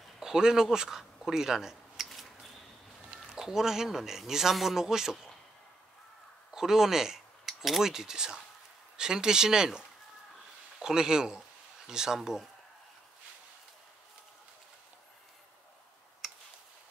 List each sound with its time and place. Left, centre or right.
0.2 s speech: centre
2.0 s a sound: centre
3.3 s a man's voice: centre
6.5 s a man's voice: centre
7.4 s a sound: centre
7.8 s a man's voice: centre
16.2 s tick: centre